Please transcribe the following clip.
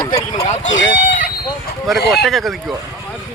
ഇവരൊക്കെ ഒറ്റയ്ക്കൊക്കെ നിൽക്കുവോ?